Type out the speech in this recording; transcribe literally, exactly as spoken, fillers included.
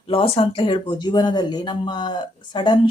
Loss ಅಂತ ಹೇಳ್ಬೋದು ಜೀವನದಲ್ಲಿ. ನಮ್ಮ ಸಡನ್.